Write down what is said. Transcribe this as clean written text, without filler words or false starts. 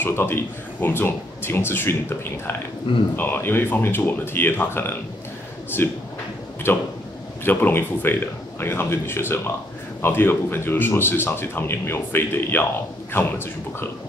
说到底我们这种提供资讯的平台，因为一方面就我们的 TA 它可能是比较不容易付费的啊，因为他们就是学生嘛。然后第二个部分就是说，事实上其实他们也没有非得要看我们的资讯不可。